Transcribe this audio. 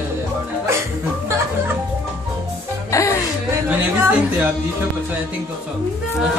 Men jag visste inte att du köper så jag tänkte också.